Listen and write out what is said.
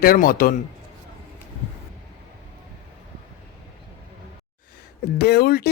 মতন। দেউলটি।